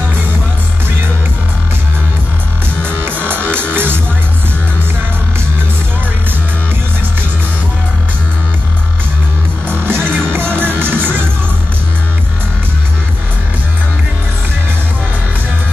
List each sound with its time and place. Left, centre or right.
2.8 s music: right
9.7 s music: right